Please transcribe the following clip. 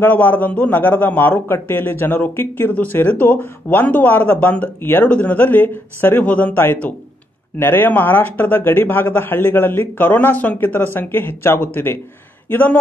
ಮಂಗಳವಾರದಂದು ನಗರದ ಮಾರುಕಟ್ಟೆಯಲ್ಲಿ ಜನರು ಕಿಕ್ಕಿರಿದು ಸೇರಿದ್ದು, ಒಂದು ವಾರದ ಬಂದ್ 2 ದಿನದಲ್ಲಿ ಸರಿ ಹೋದಂತಾಯಿತು. ನೆರೆಯ ಮಹಾರಾಷ್ಟ್ರದ ಗಡಿ ಭಾಗದ ಹಳ್ಳಿಗಳಲ್ಲಿ ಕರೋನಾ ಸೋಂಕಿತರ ಸಂಖ್ಯೆ ಹೆಚ್ಚಾಗುತ್ತಿದೆ. ಇದನ್ನು